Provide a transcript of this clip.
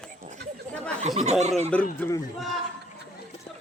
யாரா?